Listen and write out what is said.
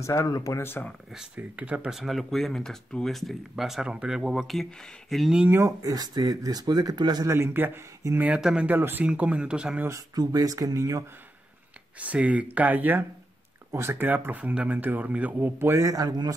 O lo pones a que otra persona lo cuide mientras tú vas a romper el huevo aquí. El niño, después de que tú le haces la limpia, inmediatamente a los 5 minutos, amigos, tú ves que el niño se calla o se queda profundamente dormido, o puede algunos